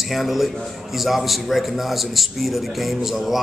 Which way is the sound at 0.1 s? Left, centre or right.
Centre.